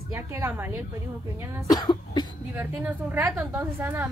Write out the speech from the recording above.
Ya que Gamaliel pues dijo que venían a divertirnos un rato, entonces Ana.